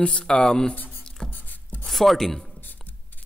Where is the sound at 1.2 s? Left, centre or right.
Left.